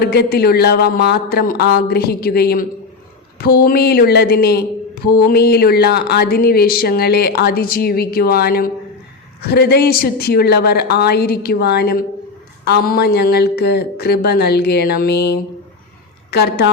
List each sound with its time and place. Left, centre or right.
0.0 s a woman's voice: left